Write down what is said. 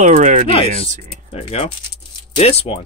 Rare Nice. Diancie. There you go. This one.